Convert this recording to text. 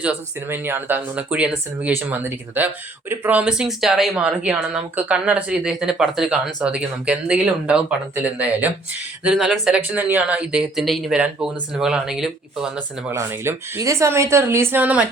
Joseph cinema തന്നെയാണ് താൻ നുണക്കുഴി എന്ന സിനിമയ്ക്ക് ശേഷം വന്നിരിക്കുന്നത്. ഒരു പ്രോമിസിങ് സ്റ്റാറായി മാറുകയാണ്. നമുക്ക് കണ്ണടച്ചിട്ട് ഇദ്ദേഹത്തിന്റെ പടത്തിൽ കാണാൻ സാധിക്കും. നമുക്ക് എന്തെങ്കിലും ഉണ്ടാവും പടത്തിൽ എന്തായാലും. ഇതൊരു നല്ലൊരു സെലക്ഷൻ തന്നെയാണ് ഇദ്ദേഹത്തിന്റെ ഇനി വരാൻ പോകുന്ന സിനിമകളാണെങ്കിലും ഇപ്പോൾ വന്ന സിനിമകളാണെങ്കിലും. ഇതേ സമയത്ത് റിലീസിന് വന്ന.